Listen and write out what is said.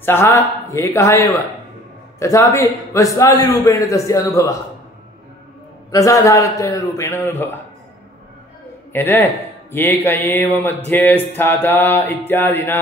सः एकः एव, तथापि वस्वादिरूपेण तस्य अनुभवः, रसाधारत्वेन रूपेण अनुभवः। यद् एक एव मध्ये स्थाता इत्यादिना।